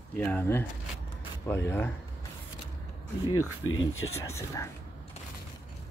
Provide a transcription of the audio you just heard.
Yani bayağı büyük bir incir mesela.